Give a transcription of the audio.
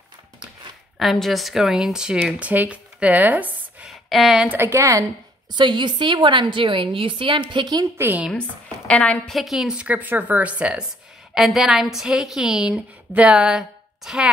I'm just going to take this, and again, so you see what I'm doing. You see I'm picking themes and I'm picking scripture verses, and then I'm taking the tag.